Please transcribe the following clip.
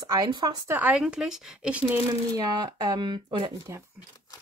Einfachste eigentlich. Ich nehme mir, oder ja,